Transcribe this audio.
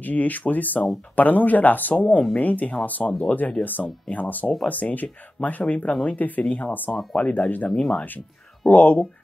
De exposição, para não gerar só um aumento em relação à dose de radiação em relação ao paciente, mas também para não interferir em relação à qualidade da minha imagem. Logo,